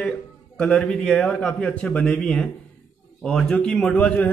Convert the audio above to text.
Colour भी दिया है और काफ़ी अच्छे बने भी हैं। और जो कि मडुआ जो है।